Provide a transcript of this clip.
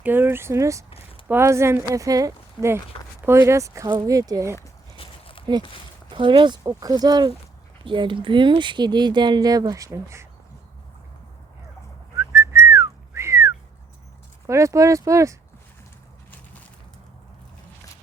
Görürsünüz. Bazen Efe de Poyraz kavga ediyor. Yani Poyraz o kadar yani büyümüş ki liderliğe başlamış. Poyraz, Poyraz, Poyraz.